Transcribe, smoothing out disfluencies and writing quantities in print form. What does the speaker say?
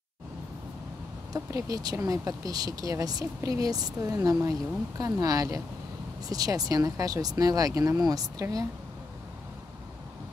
Добрый вечер, мои подписчики. Я вас всех приветствую на моем канале. Сейчас я нахожусь на Елагином острове.